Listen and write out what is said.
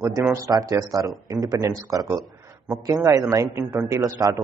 ఉద్యమం స్టార్ట్ చేస్తారు ఇండిపెండెన్స్ కొరకు. ముఖ్యంగా ఇది 1920లో స్టార్ట్.